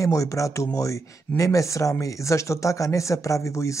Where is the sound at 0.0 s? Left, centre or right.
Left.